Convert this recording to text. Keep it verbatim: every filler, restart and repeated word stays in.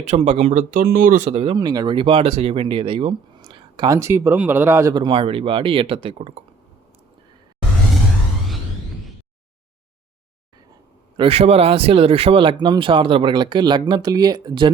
ஏற்றம் பார்க்கும்போது தொண்ணூறு சதவீதம். நீங்கள் வழிபாடு செய்ய வேண்டிய தெய்வம் காஞ்சிபுரம் வரதராஜ பெருமாள் வழிபாடு ஏற்றத்தை கொடுக்கும். ரிஷப ராசி அல்லது ரிஷப லக்னம் சார்ந்தவர்களுக்கு லக்னத்திலேயே ஜென்.